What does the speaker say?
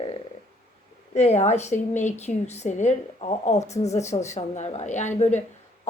Veya işte mevki yükselir, altınıza çalışanlar var. Yani böyle.